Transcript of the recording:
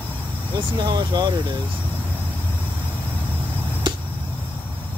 Listen to how much louder it is.